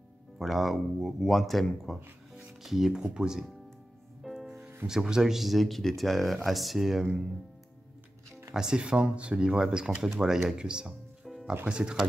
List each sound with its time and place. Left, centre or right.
0.4 s speech: centre
4.2 s music: centre
4.6 s music: right
4.8 s speech: centre
8.5 s speech: centre
11.2 s music: centre
11.6 s speech: centre